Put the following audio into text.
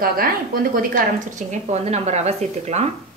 இப்போ வந்து கொதிக்க ஆரம்பிச்சிருச்சுங்க. இப்போ வந்து நம்ம ரவை சேர்த்துக்கலாம்.